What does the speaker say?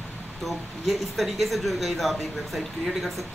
तो ये इस तरीके से जो है गाइस आप एक वेबसाइट क्रिएट कर सकते।